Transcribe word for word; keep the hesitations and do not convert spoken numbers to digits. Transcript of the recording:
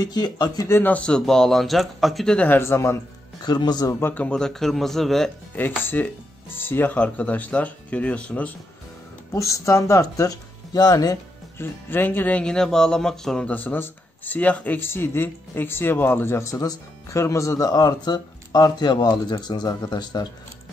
Peki aküde nasıl bağlanacak? Aküde de her zaman kırmızı. Bakın burada kırmızı ve eksi siyah arkadaşlar, görüyorsunuz. Bu standarttır. Yani rengi rengine bağlamak zorundasınız. Siyah eksiydi, eksiye bağlayacaksınız. Kırmızı da artı, artıya bağlayacaksınız arkadaşlar.